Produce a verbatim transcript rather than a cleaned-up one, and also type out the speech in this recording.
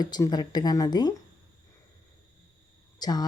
వచ్చింది కరెక్ట్గా అన్నది. చాలా.